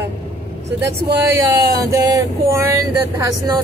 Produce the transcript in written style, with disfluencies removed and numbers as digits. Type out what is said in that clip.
So that's why the corn that has no